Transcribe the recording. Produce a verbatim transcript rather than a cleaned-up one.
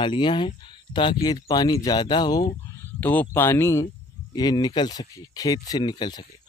नालियाँ हैं ताकि यदि पानी ज़्यादा हो तो वो पानी ये निकल सके, खेत से निकल सके।